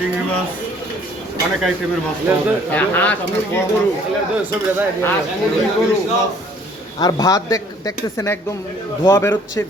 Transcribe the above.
চিংড়ি মাছ, অনেক আইটেমের মাছ পাওয়া যায়। হাঁস, মুরগি, গরু, হাঁস, মুরগি, গরু। আর ভাত দেখতেছেন একদম ধোয়া বেরোচ্ছে।